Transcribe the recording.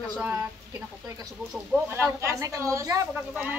Sa kinakutoy, kasugo-sugo. Walang gastos. Bakal to anay kamo dya, bakal to anay.